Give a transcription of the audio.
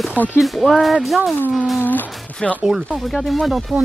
Tranquille. Ouais, viens, on fait un haul. Oh, regardez-moi dans quoi on